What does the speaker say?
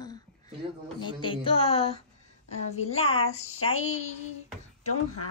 Này để tôi villa say trong.